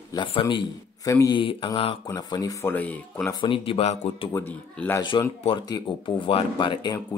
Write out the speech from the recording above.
La famille, fɛn min ye an ka kunnafoni fɔlɔ ye, kunnafoni dibaga ko cogo di? La junte portée au pouvoir par un coup.